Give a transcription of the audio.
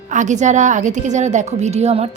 আগে থেকে যারা দেখো ভিডিও আমার,